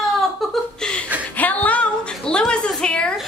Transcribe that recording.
Hello, Lewis is here.